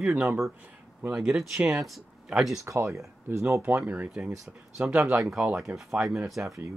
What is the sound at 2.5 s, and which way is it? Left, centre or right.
Speech, right.